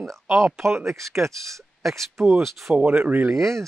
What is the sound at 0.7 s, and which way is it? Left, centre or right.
Speech, right.